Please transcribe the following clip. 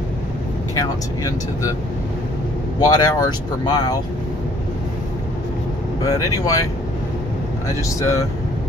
Count into the watt hours per mile. But anyway, I just